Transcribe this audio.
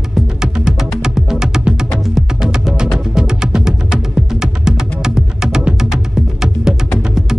(no speech)